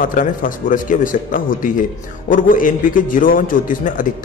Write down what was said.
मात्रा में फास्फोरस की आवश्यकता होती है और वो NPK 05234 में अधिकतम।